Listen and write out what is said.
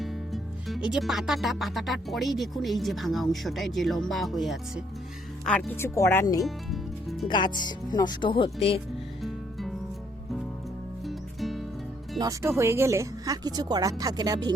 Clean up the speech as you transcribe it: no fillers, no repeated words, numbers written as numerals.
এই যে পাতাটার পরেই দেখুন এই যে ভাঙা অংশটা, এই যে লম্বা হয়ে আছে। আর কিছু করার নেই, গাছ নষ্ট হয়ে গেলে আর কিছু করার থাকে না, ভেঙে।